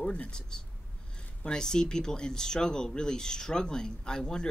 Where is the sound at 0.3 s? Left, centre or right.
Centre.